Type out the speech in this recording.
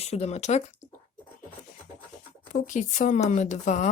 Siódemeczek. Póki co mamy dwa.